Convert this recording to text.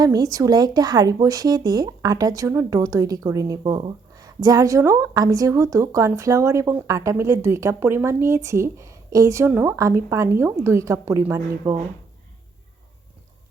আমি চুলায় একটা হাঁড়ি বসিয়ে দিয়ে আটার জন্য ডো তৈরি করে নেব। যার জন্য আমি যেহেতু কর্নফ্লাওয়ার এবং আটা মিলে 2 কাপ পরিমাণ নিয়েছি, এই জন্য আমি পানিও 2 কাপ পরিমাণ নিব।